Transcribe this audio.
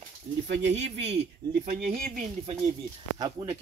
Nilifanya hivi, nilifanya hivi, nilifanya hivi. Hakuna.